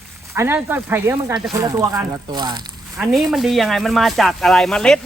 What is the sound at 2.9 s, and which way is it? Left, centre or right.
Speech, centre.